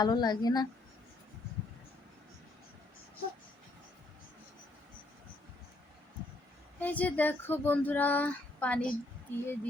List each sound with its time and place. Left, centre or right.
0.0 s speech: centre
6.7 s speech: centre